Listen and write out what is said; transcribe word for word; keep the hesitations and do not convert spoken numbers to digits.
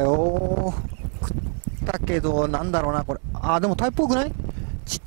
よ。食ったけど、なんだろうな、これ。あー、でもタイっぽくない？ちっ